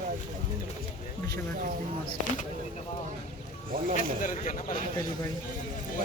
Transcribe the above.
বিশাল আকৃতির মসজিদ, শিকারি বাড়ি।